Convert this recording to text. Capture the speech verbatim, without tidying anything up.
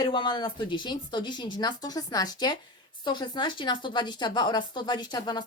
Łamane na sto dziesięć, sto dziesięć na sto szesnaście, sto szesnaście na sto dwadzieścia dwa oraz sto dwadzieścia dwa na